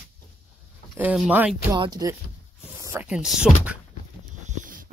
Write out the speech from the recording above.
And my god, did it freaking suck.